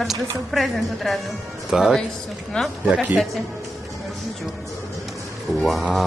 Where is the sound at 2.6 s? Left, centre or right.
Centre.